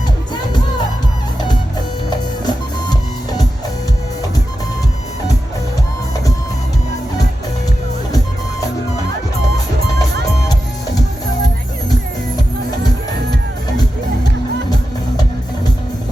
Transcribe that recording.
(no speech)